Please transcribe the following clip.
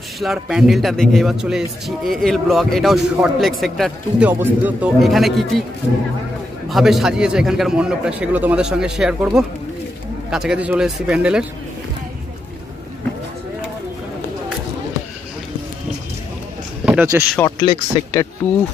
মশলার প্যান্ডেলটা দেখে এবার চলে এসেছি AL block, এটাও সল্টলেক সেক্টর 2-তে অবস্থিত। তো এখানে কি কি ভাবে সাজিয়েছে এখানকার মণ্ডপটা সেগুলো তোমাদের সঙ্গে শেয়ার করব। কাছাকাছি চলে এসেছি প্যান্ডেলের। এটা হচ্ছে সল্টলেক সেক্টর 2।